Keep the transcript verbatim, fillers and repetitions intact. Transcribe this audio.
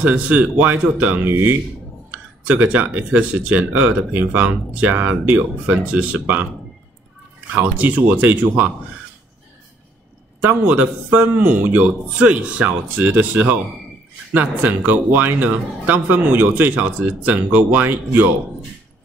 程式 y 就等于这个叫 x 减二的平方加六分之十八。好，记住我这一句话。当我的分母有最小值的时候，那整个 y 呢？当分母有最小值，整个 y 有。